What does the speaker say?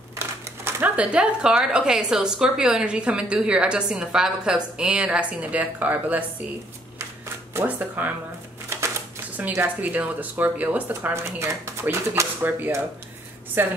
Not the Death card. Okay, so Scorpio energy coming through here. I just seen the Five of Cups and I seen the Death card, but let's see. What's the karma? So some of you guys could be dealing with a Scorpio. What's the karma here? Or you could be a Scorpio. Seven.